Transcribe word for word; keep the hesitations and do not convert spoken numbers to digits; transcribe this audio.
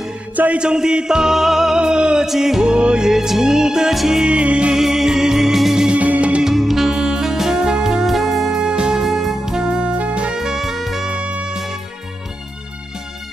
再重的打击我也经得起。